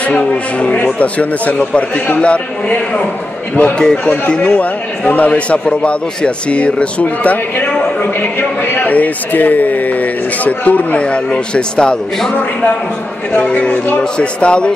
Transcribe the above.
Sus votaciones en lo particular. Lo que continúa, una vez aprobado, si así resulta, es que se turne a los estados. Los estados.